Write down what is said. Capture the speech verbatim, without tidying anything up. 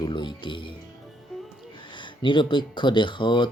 লৈকে। নিৰপেক্ষ দেশত।